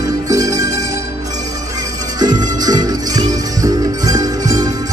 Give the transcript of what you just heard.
(no speech)